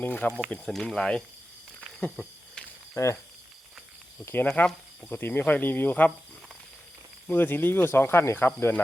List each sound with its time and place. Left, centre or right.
0.0 s speech: left
0.5 s speech: centre
2.0 s a sound: centre
2.9 s cricket: left
4.4 s speech: centre
7.3 s speech: left